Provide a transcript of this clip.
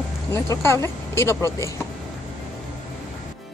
Nuestro cable y lo protege.